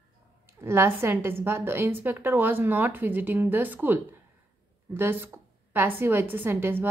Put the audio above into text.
Last sentence पहा. The inspector was not visiting the school. The passive व्हॉइसचं sentence.